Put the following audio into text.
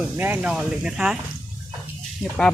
แน่นอนเลยนะคะ เนี่ยปลา